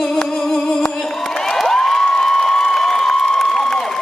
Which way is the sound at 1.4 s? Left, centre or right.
Centre.